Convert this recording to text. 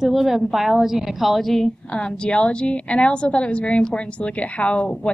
A little bit of biology and ecology, geology, and I also thought it was very important to look at how what